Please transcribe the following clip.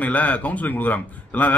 Counselling கொடுக்குறாங்க. இதெல்லாம்.